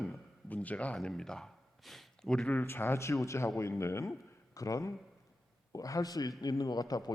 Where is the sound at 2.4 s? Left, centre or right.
Left.